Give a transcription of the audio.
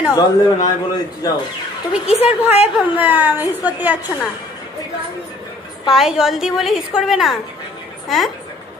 জল দেবে না, বলে দিচ্ছি, যাও। তুমি কিসের ভয়ে হিস করতে যাচ্ছ না? পায়ে জল দিয়ে বলে হিস করবে না? হ্যাঁ।